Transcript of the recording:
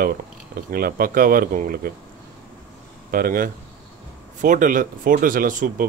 வரும். ஓகேங்களா? பக்காவாக இருக்கும் உங்களுக்கு. பாருங்கள், ஃபோட்டோஸ் எல்லாம் சூப்பர்.